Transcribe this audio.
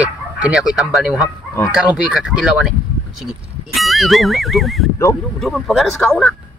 Kini ako itambal nimo ha. Oh. Karon po ikakatilawan eh. Sige. Iduom na, iduom. Duom. Iduom, iduom paganas ka una.